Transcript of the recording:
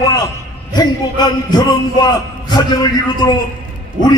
행복한 결혼과 가정을 이루도록 우리.